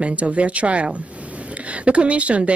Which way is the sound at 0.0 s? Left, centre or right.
Right.